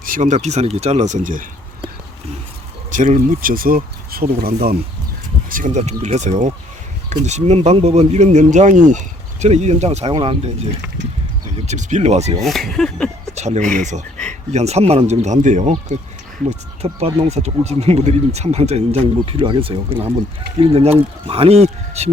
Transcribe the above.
씨감자 비싸니까 잘라서 이제 재를 묻혀서 소독을 한 다음 씨감자 준비를 했어요. 근데 심는 방법은 이런 연장이, 저는 이 연장을 사용을 하는데 이제 옆집에서 빌려와서요. 촬영을 위해서 이게 한 3만원 정도 한대요. 뭐 텃밭 농사 조금 짓는 분들이 이런 3만원짜리 연장 뭐 필요하겠어요. 그러나 한번 이런 연장 많이.